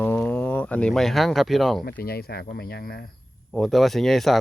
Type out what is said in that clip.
อ๋อ อันนี้ไม้ฮังครับพี่น้อง มันจะใหญ่ซ่ากว่าไม้ยางนา โอ้ แต่ว่าสิใหญ่ซ่า